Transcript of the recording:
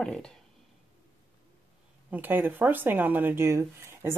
Okay, the first thing I'm going to do is